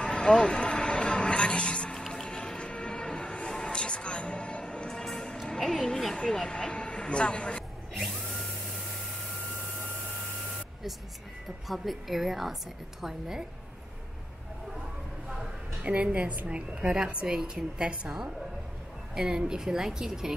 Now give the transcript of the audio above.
Oh. She's gone. Are you using your free Wi-Fi? No. This is like the public area outside the toilet. And then there's like products where you can test out. And then if you like it, you can